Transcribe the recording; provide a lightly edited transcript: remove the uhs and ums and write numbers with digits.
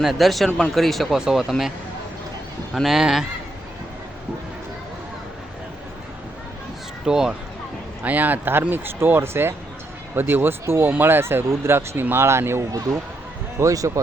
અને દર્શન પણ કરી શકો છો તમે. અને સ્ટોર, અહીંયા ધાર્મિક સ્ટોર છે, બધી વસ્તુઓ મળે છે, રુદ્રાક્ષની માળા ને એવું બધું જોઈ શકો.